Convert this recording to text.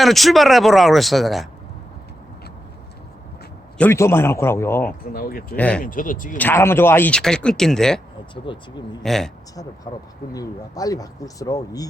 출발을 해보라고 그랬어, 내가. 여기 더 많이 나올 거라고요. 더 나오겠죠. 예. 왜냐면 저도 지금 잘하면 저거 이 집까지 끊긴데. 저도 지금 이 예. 차를 바로 바꾼 이유가 빨리 바꿀수록 이.